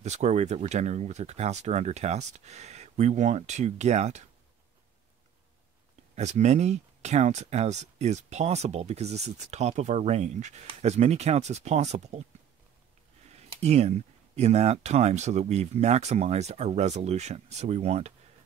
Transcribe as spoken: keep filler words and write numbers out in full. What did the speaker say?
The square wave that we're generating with our capacitor under test. We want to get as many counts as is possible, because this is the top of our range, as many counts as possible in, in that time so that we've maximized our resolution. So we want